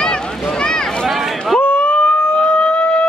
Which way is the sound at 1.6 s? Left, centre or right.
Left.